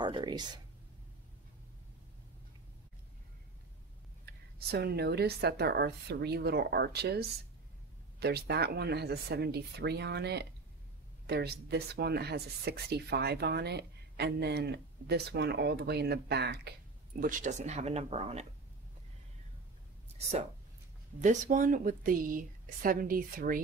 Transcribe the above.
Arteries. So notice that there are three little arches. There's that one that has a 73 on it. There's this one that has a 65 on it. And then this one all the way in the back, which doesn't have a number on it. So this one with the 73